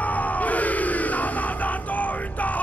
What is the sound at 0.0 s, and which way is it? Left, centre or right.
Crowd, left.